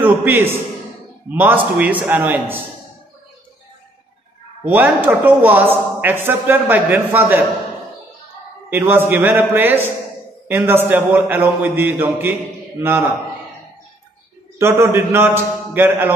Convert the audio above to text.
Rupees, much to his annoyance. When Toto was accepted by grandfather, it was given a place in the stable along with the donkey Nana. Toto did not get along.